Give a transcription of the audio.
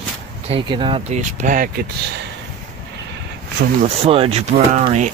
Taking out these packets from the fudge brownie.